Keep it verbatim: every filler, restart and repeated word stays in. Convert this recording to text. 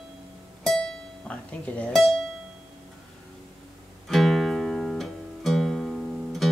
I think it is.